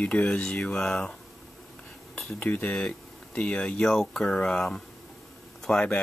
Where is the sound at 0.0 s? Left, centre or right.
Left.